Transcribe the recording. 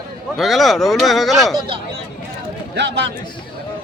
হয়ে গেল রবুল ভাই, হয়ে গেল।